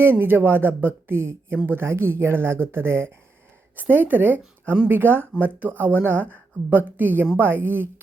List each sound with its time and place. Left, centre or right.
0.0 s a woman's voice: right